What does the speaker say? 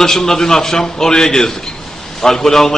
Arkadaşımla dün akşam oraya gezdik. Alkol alma.